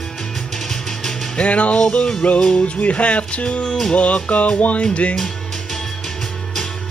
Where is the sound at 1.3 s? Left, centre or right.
Left.